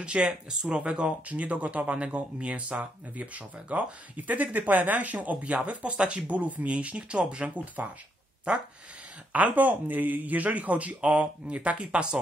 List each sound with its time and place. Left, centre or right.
0.0 s speech: right
9.3 s speech: right